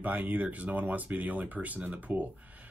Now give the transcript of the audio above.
Buying either because no one wants to be the only person in the pool.